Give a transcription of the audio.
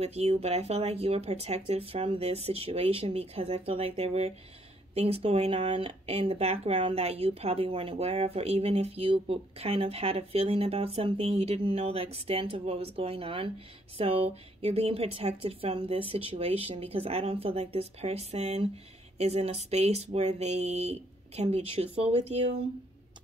With you, but I feel like you were protected from this situation because I feel like there were things going on in the background that you probably weren't aware of, or even if you kind of had a feeling about something, you didn't know the extent of what was going on. So you're being protected from this situation because I don't feel like this person is in a space where they can be truthful with you.